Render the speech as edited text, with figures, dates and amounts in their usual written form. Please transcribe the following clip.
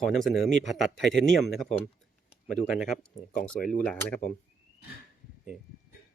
ขอนำเสนอมีดผ่าตัดไทเทเนียมนะครับผม มาดูกันนะครับกล่องสวยหรูหรานะครับผม นี่